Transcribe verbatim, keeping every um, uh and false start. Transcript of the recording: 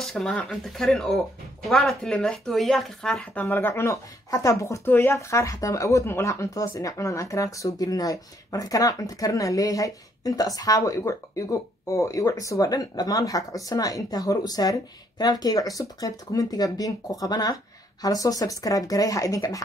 Maaha cunto karin oo quality le. Madaxtooyayaalka qaar xataa malaga cuno, xataa boqortooyayaalka qaar xataa ma awood ma ulaha cuntadaas inay cunaan aan kanaalka soo gelinayo. Marka kanaal cunto karinaan leeyahay. Inta asxaabo igu igu oo igu cusub oo dhan dhammaan waxaa ka codsanaya intaa hore u saarin kanaalkayga cusub, qaybta commentiga pin ku qabanaa, hala soo subscribe garay, ha idinka dhex.